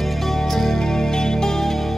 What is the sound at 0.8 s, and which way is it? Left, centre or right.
Music, centre.